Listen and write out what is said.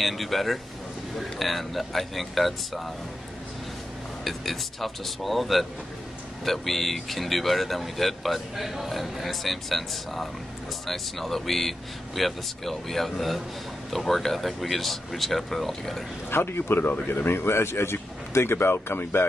Can do better, and I think that's it's tough to swallow that we can do better than we did, but in the same sense, it's nice to know that we have the skill, we have the work ethic. We just got to put it all together. How do you put it all together? I mean, as you think about coming back.